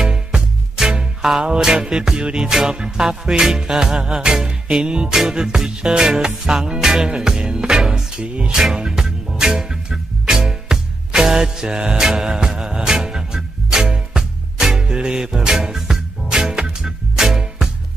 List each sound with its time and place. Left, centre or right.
0.0 s music: centre